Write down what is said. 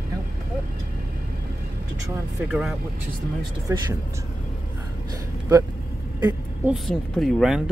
Output to try and figure out which is the most efficient. But it all seems pretty random.